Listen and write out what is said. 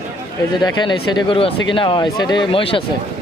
এই যে দেখেন, এই সাইডে গরু আছে কিনা? এই সাইডে মহিষ আছে।